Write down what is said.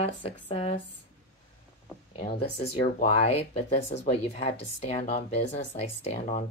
Success. You know, this is your why, but this is what you've had to stand on business, like stand on